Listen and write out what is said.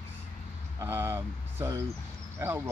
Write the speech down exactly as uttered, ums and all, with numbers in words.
Um, so our